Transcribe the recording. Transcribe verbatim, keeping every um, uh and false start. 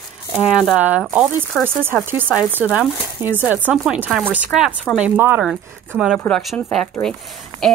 And uh, all these purses have two sides to them. These at some point in time were scraps from a modern kimono production factory.